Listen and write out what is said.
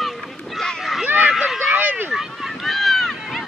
Look, Davy.